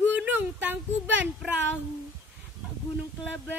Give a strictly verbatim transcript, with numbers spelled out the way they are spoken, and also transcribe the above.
Gunung Tangkuban Perahu, Gunung Klebet.